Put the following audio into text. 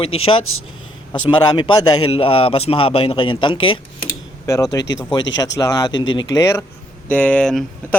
Shots. Mas marami pa dahil mas mahaba yung kanyang tangke. Pero 30 to 40 shots lang natin dineclare. Then, ito.